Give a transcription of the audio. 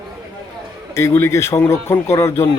এগুলিকে সংরক্ষণ করার জন্য।